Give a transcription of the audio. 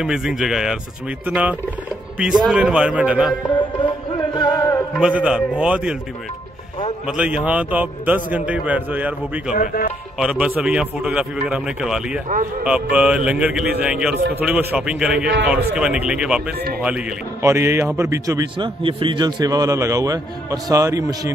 Amazing जगह है यार, सच में इतना पीसफुल एनवायरनमेंट है ना, मज़ेदार, बहुत ही अल्टीमेट। मतलब यहाँ तो आप 10 घंटे भी बैठ जाओ यार, वो भी कम है। और बस अभी यहाँ फोटोग्राफी वगैरह हमने करवा ली है, अब लंगर के लिए जाएंगे और उसमें थोड़ी बहुत शॉपिंग करेंगे और उसके बाद निकलेंगे वापस मोहाली के लिए। और ये यहाँ पर बीचों बीच ना ये फ्री जल सेवा वाला लगा हुआ है और सारी मशीन।